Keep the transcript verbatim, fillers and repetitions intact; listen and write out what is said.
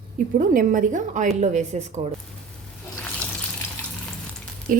ఇప్పుడు నెమ్మదిగా ఆయిల్లో వేసేసుకోవడం. ఇలా.